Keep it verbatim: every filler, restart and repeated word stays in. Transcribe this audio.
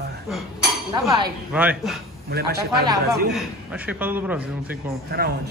Ainda vai. Vai. Mulher mais shapeada do Brasil? Mais shapeada do Brasil, não tem como. Tá na onde?